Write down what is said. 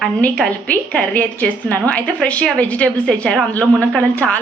అన్నీ కలిపి కర్రీ అయితే చేస్తున్నాను. అయితే ఫ్రెష్గా వెజిటేబుల్స్ తెచ్చారు, అందులో మునక్కాడలు చాలా.